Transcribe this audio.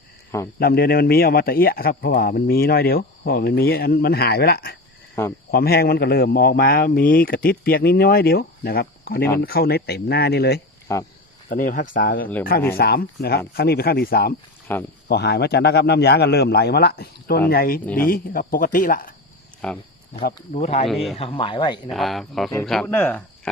ครับ ลำเดียวเนี่ยมันมีออกมาแต่เอี้ยครับ เพราะว่ามันมีน้อยเดียว เพราะว่ามันมีอันมันหายไปละ ครับ ความแห้งมันก็เริ่มออกมา มีกระติดเปียกนิดน้อยเดียวนะครับตอนนี้มันเข้าในเต็มหน้านี่เลย ครับ ตอนนี้รักษา เริ่ม ครั้งที่สามนะครับ ครับ ครั้งนี้เป็นครั้งที่สาม ครับ ก็หายมาจากนะครับ น้ำยางก็เริ่มไหลมาละ ต้นใหญ่ดีครับ ปกติละ ครับ นะครับ ดูถ่ายนี่หมายไว้นะครับ ครับ ขอบคุณครับ เนอะ